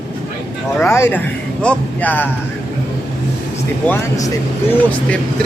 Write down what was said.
Alright. Hop, yeah. Step 1, step 2, step 3.